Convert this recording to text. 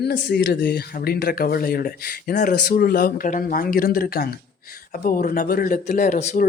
என்ன செய்கிறது அப்படின்ற கவலையோட, ஏன்னா ரசூலுல்லாவும் கடன் வாங்கியிருந்திருக்காங்க. அப்போ ஒரு நபரிடத்தில் ரசூல்.